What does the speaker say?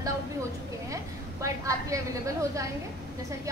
Out भी हो चुके हैं, बट आपके अवेलेबल हो जाएंगे। जैसा कि।